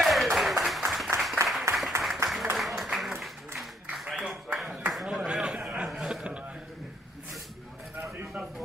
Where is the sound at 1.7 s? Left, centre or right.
Right.